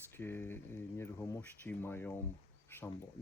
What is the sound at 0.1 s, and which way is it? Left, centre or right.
Speech, centre.